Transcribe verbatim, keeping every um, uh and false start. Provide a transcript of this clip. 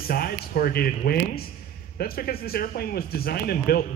Sides, corrugated wings. That's because this airplane was designed and built.